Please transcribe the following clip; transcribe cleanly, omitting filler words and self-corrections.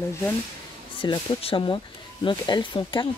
La jaune, c'est la peau de chamois. Donc elles font 40.